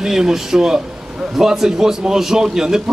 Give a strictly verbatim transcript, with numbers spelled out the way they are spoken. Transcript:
Розуміємо, що двадцять восьмого жовтня не